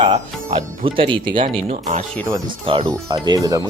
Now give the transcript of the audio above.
అద్భుత రీతిగా నిన్ను ఆశీర్వదిస్తాడు. అదే విధముగా.